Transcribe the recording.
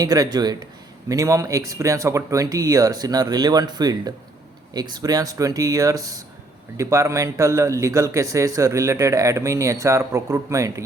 Graduate, minimum experience of 20 years in a relevant field, experience 20 years, departmental legal cases related admin, HR, procurement.